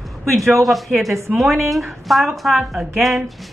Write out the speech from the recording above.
We drove up here this morning, 5 o'clock again.